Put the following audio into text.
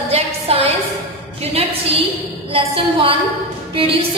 Subject Science, Unit 3, Lesson 1, Producing.